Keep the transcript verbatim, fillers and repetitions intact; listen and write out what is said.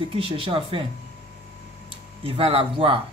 Qu'il cherchait à faire, il va l'avoir.